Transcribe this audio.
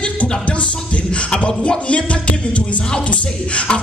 Could have done something about what Nathan came into his house to say.